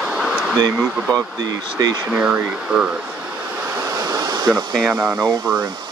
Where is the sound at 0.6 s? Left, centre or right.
Right.